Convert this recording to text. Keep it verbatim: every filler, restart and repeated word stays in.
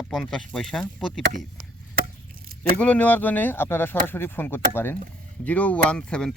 পঞ্চাশ পয়সা প্রতি পিস। এগুলো নেওয়ার জন্যে আপনারা সরাসরি ফোন করতে পারেন zero one seven.